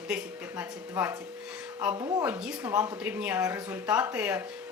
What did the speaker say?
10, 15, 20. Або дійсно вам потрібні результати.